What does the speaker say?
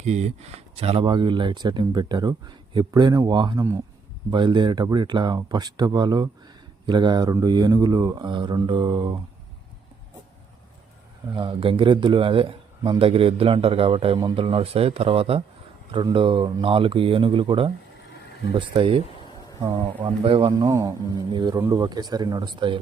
చాలా బాగా వీళ్ళు లైట్ సెట్టింగ్ పెట్టారు. ఎప్పుడైనా వాహనము బయలుదేరేటప్పుడు ఇట్లా first of all ఇలాగ రెండు ఏనుగులు, రెండు గంగిరెద్దులు, అదే మన దగ్గర ఎద్దులు అంటారు కాబట్టి అవి ముందర నడుస్తాయి. తర్వాత 4 ఏనుగులు కూడా నడుస్తాయి. One by one ఇవి రెండు ఒకేసారి నడుస్తాయి.